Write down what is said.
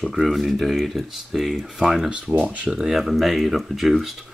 Lagrune indeed. It's the finest watch that they ever made or produced.